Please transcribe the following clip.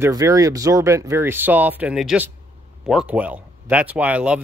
They're very absorbent, very soft, and they just work well. That's why I love